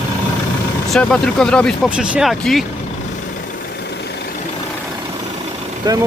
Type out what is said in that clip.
Trzeba tylko zrobić poprzeczniaki. Temu